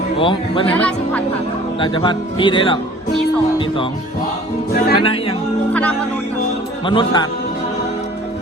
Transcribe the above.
โอ้เพิ่นไหน เรียนราชภัฏค่ะ ราชภัฏปีใดหรอ ปี2 ปี2คณะอิหยัง คณะมนุษย์ค่ะ มนุษยศาสตร์